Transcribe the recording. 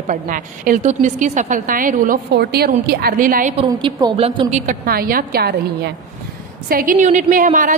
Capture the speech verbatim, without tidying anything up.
पढ़ना है। इल्तुतमिश की सफलताएं, rule of forty और उनकी अर्ली लाइफ और उनकी प्रॉब्लम्स, उनकी कठिनाइयाँ क्या रही हैं। सेकेंड यूनिट में हमारा।